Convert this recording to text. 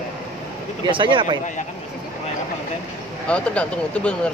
Biasanya ngapain? Tergantung, itu benar-benar.